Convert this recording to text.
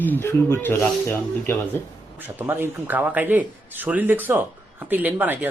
শুরু করছো রাত্রে এখন 2টা বাজে। তোমার এরকম খাওয়া খাইলে শরীর দেখছো হাতে লেন বানাইতে।